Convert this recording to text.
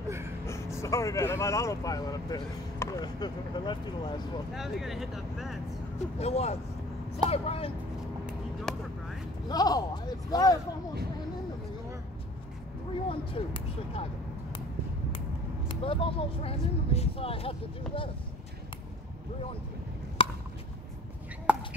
Sorry, man. I'm on autopilot up there. Yeah. I left you the last one. That was gonna hit the fence. It was. Sorry, Brian. You going for Brian? No, Bev almost ran into me. 3-1-2, Chicago. Bev almost ran into me, so I had to do this. 3-1-2.